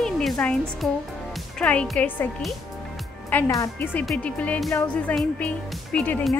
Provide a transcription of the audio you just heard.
इन designs को try कर सकें। एंड आप किसी particular blouse design पे वीडियो देखना।